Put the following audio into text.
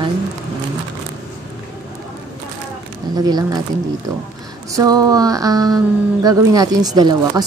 Ayan. Lalagay lang natin dito. So, ang gagawin natin is dalawa. Kasi